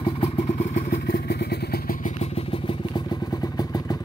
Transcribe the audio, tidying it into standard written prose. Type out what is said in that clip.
(no speech)